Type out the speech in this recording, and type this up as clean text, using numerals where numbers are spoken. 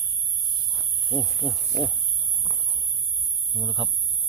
โอ้โอ้โอ้ ดูนะครับ